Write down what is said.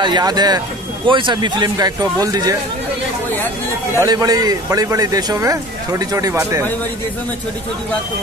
याद है कोई सा भी फिल्म का एक तो बोल दीजिए। बड़ी बड़ी देशों में छोटी छोटी बातें। बड़ी बड़ी देशों में छोटी छोटी बात।